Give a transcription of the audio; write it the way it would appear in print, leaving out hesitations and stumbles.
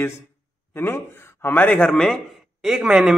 यानी हमारे घर में एक महीने।